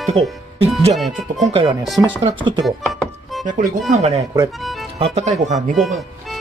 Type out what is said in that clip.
ってこう。じゃあね、ちょっと今回はね、酢飯から作っていこう。で、これご飯がね、これ、あったかいご飯2合分。